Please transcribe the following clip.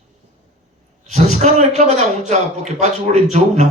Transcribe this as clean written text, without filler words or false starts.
સંસ્કારો એટલા બધા ઊંચા આપો કે પાછું વળીને જવું ના.